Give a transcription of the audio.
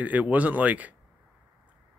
It wasn't like